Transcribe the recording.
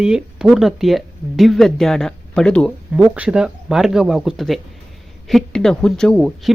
ಪೂರ್ಣತೆಯ ದಿವ್ಯಜ್ಞಾನ ಪಡೆದು ಮೋಕ್ಷದ ಮಾರ್ಗವಾಗುತ್ತದೆ. ಹಿಟ್ಟಿನ ಹುಂಚವು.